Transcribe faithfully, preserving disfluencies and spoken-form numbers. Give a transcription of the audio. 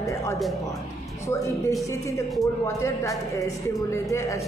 The other part. So if they sit in the cold water, that uh, stimulate the.